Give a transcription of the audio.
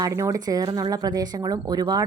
കാടിനോട് ചേർന്നുള്ള പ്രദേശങ്ങളും ഒരുപാട്.